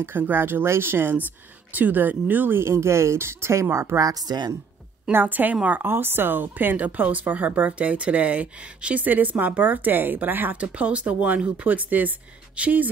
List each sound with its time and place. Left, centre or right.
0.0 s speech: right
4.1 s speech: right
5.1 s a woman's voice: right